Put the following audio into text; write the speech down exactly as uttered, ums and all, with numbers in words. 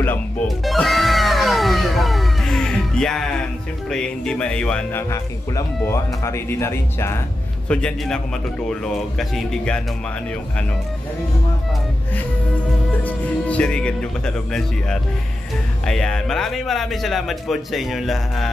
Kulambo. Yan, siyempre hindi maiwan ang aking kulambo. Nakaready na rin siya. So dyan din ako matutulog kasi hindi gano'ng maano yung ano. Sirigan nyo pa sa loob ng C R. Ayan, maraming maraming salamat po sa inyong lahat.